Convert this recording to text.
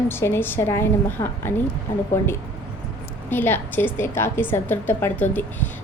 శనైశ్చరాయ నమః అని అనుకోండి. ఇలా చేస్తే కాకి సంతృప్త పడుతుంది.